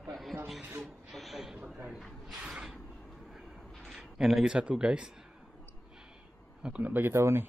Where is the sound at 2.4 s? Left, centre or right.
Centre.